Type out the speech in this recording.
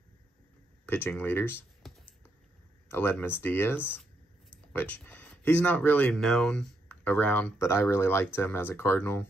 Pitching leaders. Aledmys Diaz, which he's not really known around, but I really liked him as a Cardinal.